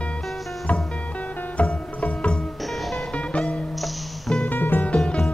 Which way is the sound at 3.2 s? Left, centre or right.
Centre.